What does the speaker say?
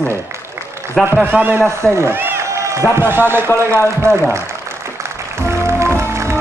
Zapraszamy na scenie. Zapraszamy kolega Alfreda.